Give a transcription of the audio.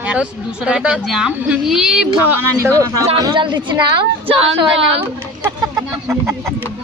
200 টাকা কেজি আম। চাল দিচ্ছি না, সবাই নাও।